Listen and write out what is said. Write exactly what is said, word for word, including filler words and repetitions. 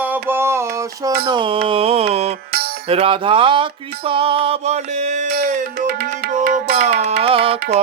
বসন, রাধা কৃপা বলে লভিব বা।